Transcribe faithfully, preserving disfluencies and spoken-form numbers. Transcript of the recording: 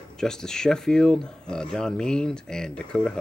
Justus Sheffield, uh, John Means, and Dakota Huff.